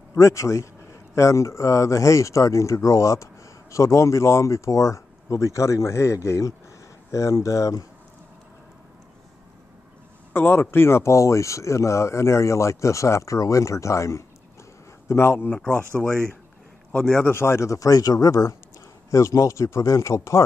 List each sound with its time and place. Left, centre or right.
0.1 s speech: left
10.3 s speech: left
15.5 s speech: centre
16.9 s a man's voice: centre
17.3 s speech: left